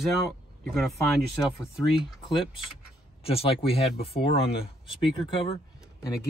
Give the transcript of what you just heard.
Out, you're going to find yourself with three clips, just like we had before on the speaker cover. And again,